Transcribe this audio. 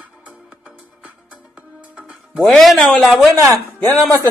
Buena, hola, buena. Ya nada más te